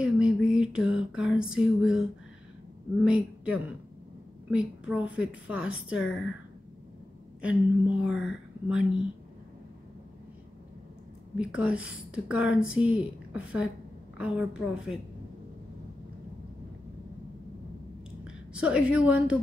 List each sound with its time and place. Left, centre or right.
0.0 s a sound: centre
1.3 s a woman's voice: centre
7.4 s a woman's voice: centre
11.3 s a woman's voice: centre
18.5 s a woman's voice: centre